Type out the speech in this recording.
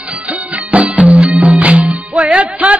ओए।